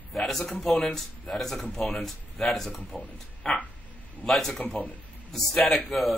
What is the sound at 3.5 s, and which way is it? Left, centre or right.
Speech, centre.